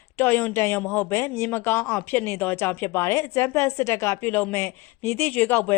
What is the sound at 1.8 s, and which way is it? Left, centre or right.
A woman's voice, left.